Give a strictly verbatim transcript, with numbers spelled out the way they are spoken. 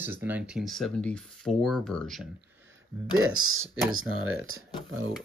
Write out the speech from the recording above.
This is the nineteen seventy-four version. This is not it. Oh,